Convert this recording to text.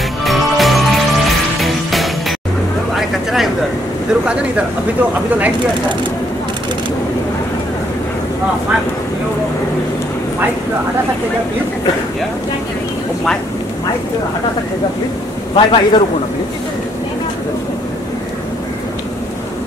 अरे कचरा है उधर, इधर रुका ना इधर। अभी तो लाइट भी अच्छा है। हाँ, माइक हटा सकते हैं क्या प्लीज? माइक हटा सकते हैं क्या प्लीज? भाई भाई इधर रुको ना प्लीज।